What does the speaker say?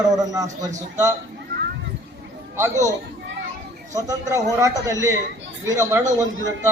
ಅವರನ್ನ ಸ್ಮರಿಸುತ್ತಾ ಹಾಗೂ ಸ್ವತಂತ್ರ ಹೋರಾಟದಲ್ಲಿ ವೀರ ಮರಣ ಹೊಂದಿದಂಥ.